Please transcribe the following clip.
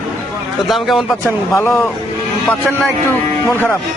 তো দাম কেমন পাচ্ছেন? ভালো পাচ্ছেন না একটু মন খারাপ?